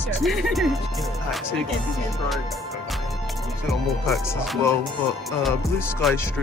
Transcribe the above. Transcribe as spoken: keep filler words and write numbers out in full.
Packs here, got Blue Strike. So got more packs as well, but uh, Blue Sky Street.